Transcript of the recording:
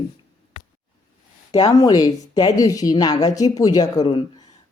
त्यामुळेच त्या दिवशी नागाची पूजा करून.